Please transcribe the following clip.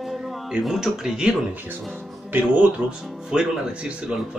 Muchos creyeron en Jesús, pero otros fueron a decírselo a los